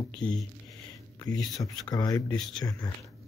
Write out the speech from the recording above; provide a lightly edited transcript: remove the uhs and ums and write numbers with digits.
Key. Please subscribe this channel.